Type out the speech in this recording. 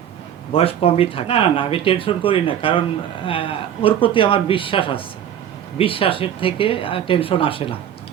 বয়স কমই থাকে। না না না, আমি টেনশন করি না, কারণ ওর প্রতি আমার বিশ্বাস আছে, বিশ্বাসের থেকে টেনশন আসে না।